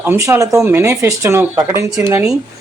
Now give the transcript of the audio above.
అంశాలతో మేనిఫెస్టోను ప్రకటించిందని.